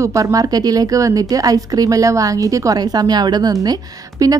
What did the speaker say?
Super മാർക്കറ്റിലേക്ക് വന്നിട്ട് ഐസ്ക്രീമെല്ലാം വാങ്ങിയിട്ട് കുറേ സമയം അവിടെ നിന്ന് പിന്നെ.